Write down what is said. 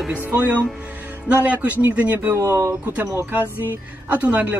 Sobie swoją, no ale jakoś nigdy nie było ku temu okazji, a tu nagle.